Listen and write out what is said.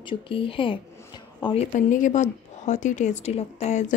चुकी है और ये बनने के बाद बहुत ही टेस्टी लगता है।